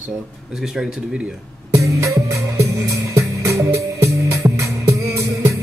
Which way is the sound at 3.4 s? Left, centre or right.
Right.